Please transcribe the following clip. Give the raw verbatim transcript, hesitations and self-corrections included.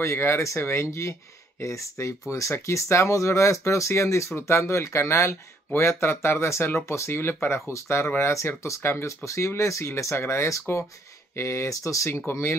Llegar ese Benji. Este, y pues aquí estamos, ¿verdad? Espero sigan disfrutando del canal. Voy a tratar de hacer lo posible para ajustar, ¿verdad?, ciertos cambios posibles y les agradezco eh, estos cinco mil.